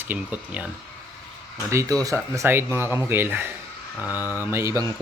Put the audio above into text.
Skim coat niyan. Dito sa na side mga kamukil, may ibang